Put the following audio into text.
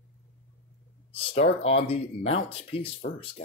Start on the mount piece first,